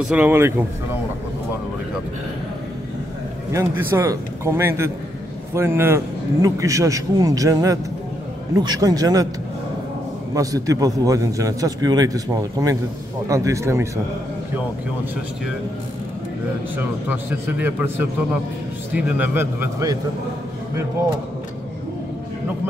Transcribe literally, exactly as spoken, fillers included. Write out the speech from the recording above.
Selam aleikum. Selam rahmetullahi wa barakatuh. Janë disa komente, thojnë nuk kisha shku në xhenet, nuk shkoj në xhenet, masi ti po thu hajde në xhenet. Çfarë pi urrejtjes madhe, komentet anti-islamiste. Kjo kjo çështje që tash secili e percepton atë stilin e vet vetveten, mirë po nuk.